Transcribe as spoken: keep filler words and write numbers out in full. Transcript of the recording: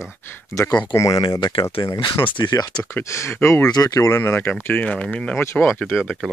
De komolyan érdekel tényleg, nem azt írjátok, hogy jó, tök jó lenne, nekem kéne, meg minden. Hogyha valakit érdekel,